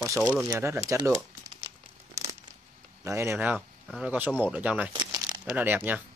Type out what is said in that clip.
Có số luôn nha, rất là chất lượng. Đấy anh em thấy không? Nó có số 1 ở trong này, rất là đẹp nha.